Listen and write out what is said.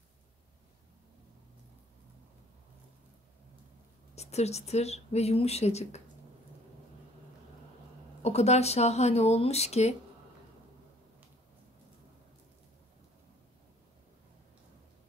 Çıtır çıtır ve yumuşacık. O kadar şahane olmuş ki.